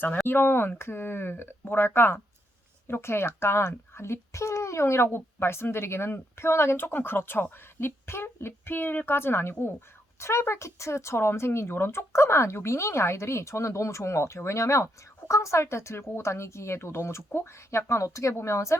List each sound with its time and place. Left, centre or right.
0.3 s a woman's voice: left